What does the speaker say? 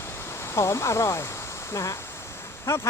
หอมอร่อยนะฮะ ถ้า